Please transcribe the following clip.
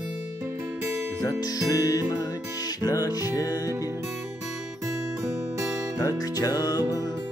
Zatrzymać dla siebie tak chciała.